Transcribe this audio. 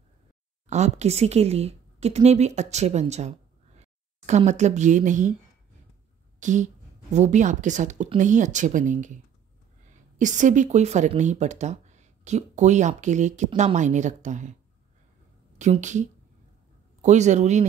आप किसी के लिए कितने भी अच्छे बन जाओ, इसका मतलब ये नहीं कि वो भी आपके साथ उतने ही अच्छे बनेंगे। इससे भी कोई फ़र्क नहीं पड़ता कि कोई आपके लिए कितना मायने रखता है, क्योंकि कोई ज़रूरी नहीं।